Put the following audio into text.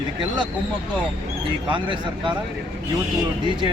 ಇದಕ್ಕೆಲ್ಲ ಕುಮ್ಮಕ್ಕು ಈ ಕಾಂಗ್ರೆಸ್ ಸರ್ಕಾರ. ಇವತ್ತು DJ.